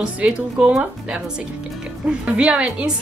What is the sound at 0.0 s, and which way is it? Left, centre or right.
Speech, centre.